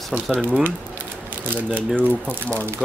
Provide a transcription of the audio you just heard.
From Sun and Moon, and then the new Pokemon Go.